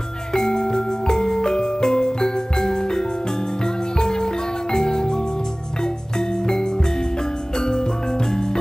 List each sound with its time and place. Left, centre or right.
0.3 s music: centre